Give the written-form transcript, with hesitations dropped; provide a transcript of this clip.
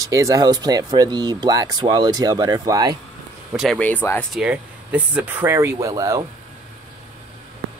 Is a host plant for the black swallowtail butterfly, which I raised last year. This is a prairie willow.